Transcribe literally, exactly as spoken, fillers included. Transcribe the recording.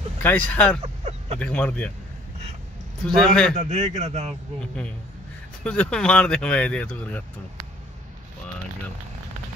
कैसर देख मार दिया तुझे, मैं देख रहा था आपको, तुझे मार दिया मैं, देख तो कर तू पागल।